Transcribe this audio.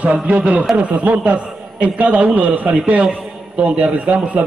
Al Dios de nuestras montas en cada uno de los jaripeos donde arriesgamos la vida.